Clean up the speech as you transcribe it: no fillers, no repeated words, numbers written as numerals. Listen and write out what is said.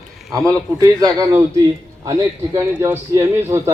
आम्हाला कुठेही जागा नव्हती. अनेक ठिकाणी जेव्हा CMEच होतात.